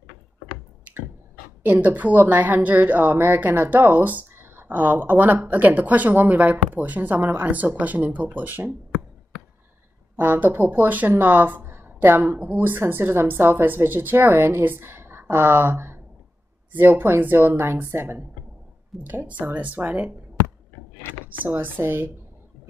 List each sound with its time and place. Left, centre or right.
1.7 s speech: right
10.1 s speech: right
21.4 s speech: right